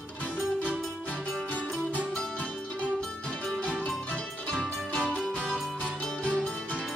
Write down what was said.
(no speech)